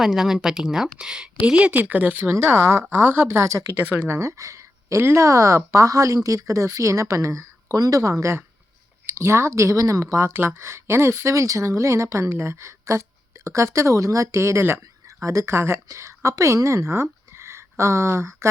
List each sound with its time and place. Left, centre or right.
0.0 s speech: centre; by 2.3 s right
2.3 s speech: right
3.2 s speech: right